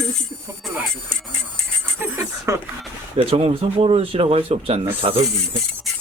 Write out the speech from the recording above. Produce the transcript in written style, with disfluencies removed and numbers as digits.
손버릇 안 좋구나. 야, 저건 손버릇이라고 할 수 없지 않나? 자석인데.